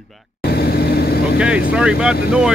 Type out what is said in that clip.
Okay, sorry about the noise.